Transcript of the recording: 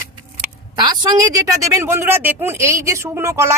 তার সঙ্গে যেটা দেবেন বন্ধুরা, দেখুন এই যে শুকনো কলা।